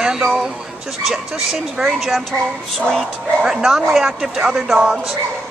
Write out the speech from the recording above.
Handle, just seems very gentle, sweet, non-reactive to other dogs.